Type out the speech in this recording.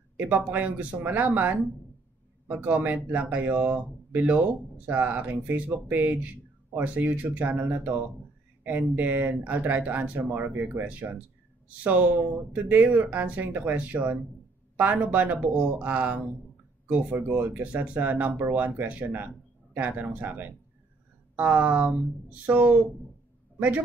Iba pa kayong gustong malaman, mag-comment lang kayo below sa aking Facebook page or sa YouTube channel na to, and then I'll try to answer more of your questions. So, today we're answering the question, paano ba nabuo ang Go for Gold? Because that's the number one question na tinatanong sa akin. So, medyo